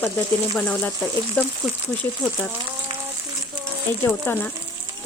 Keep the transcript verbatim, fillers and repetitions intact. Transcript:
पद्धतीने बनवला तर एकदम खुसखुशीत होतात. हे जेवताना.